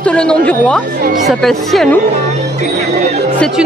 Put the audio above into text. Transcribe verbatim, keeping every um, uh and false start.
Le nom du roi, qui s'appelle Sihanouk. C'est une